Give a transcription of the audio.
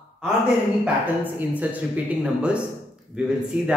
Are there any patterns in such repeating numbers? We will see that.